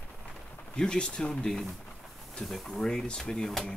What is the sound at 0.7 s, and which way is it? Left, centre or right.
Speech, centre.